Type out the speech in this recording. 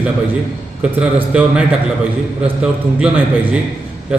दिला पाहिजे, कचरा रस्त्यावर नाही टाकला पाहिजे, रस्त्यावर थुंकलं नाही पाहिजे. त्या.